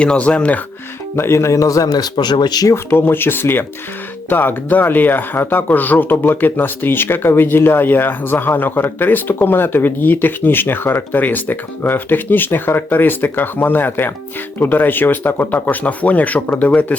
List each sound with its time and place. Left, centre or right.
0.0 s speech: centre
1.1 s speech: left
2.6 s speech: left